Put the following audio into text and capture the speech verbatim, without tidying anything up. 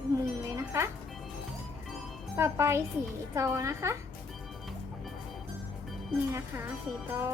มุมเลยนะคะ ต่อไปสีจอนะคะ นี่นะคะ สีจอ